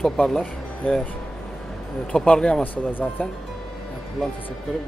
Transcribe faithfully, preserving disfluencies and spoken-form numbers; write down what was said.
Toparlar. Eğer e, toparlayamazsa da zaten yani pırlanta sektörü.